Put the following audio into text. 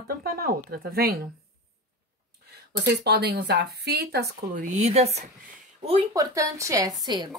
Tampa na outra, tá vendo? Vocês podem usar fitas coloridas. O importante é ser